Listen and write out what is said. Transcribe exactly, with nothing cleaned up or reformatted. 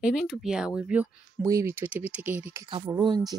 Ebintu byabwe byo bwe bityo tebitegeerekeka bulungi.